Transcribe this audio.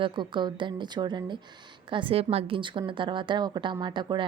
Cook అవుద్దండి. చూడండి, కాసేపు మగ్గించుకున్న తర్వాత ఒక టమాటా కూడా.